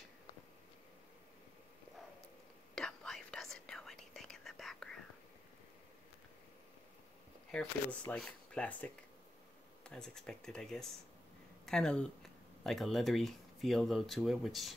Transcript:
Dumb wife doesn't know anything in the background. Hair feels like plastic, as expected, I guess. Kind of like a leathery feel though to it, which